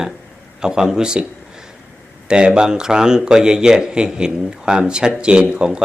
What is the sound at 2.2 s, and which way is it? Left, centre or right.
Speech, centre.